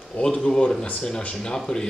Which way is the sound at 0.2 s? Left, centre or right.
Centre.